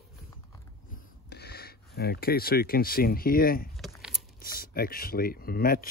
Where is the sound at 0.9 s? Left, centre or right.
Left.